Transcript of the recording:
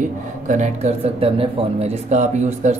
Connect कर सकते हैं अपने फ़ोन में, जिसका आप यूज़ कर।